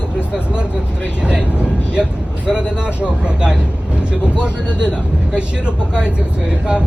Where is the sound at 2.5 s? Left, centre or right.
Centre.